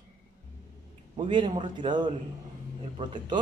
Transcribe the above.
Muy bien, hemos retirado el protector.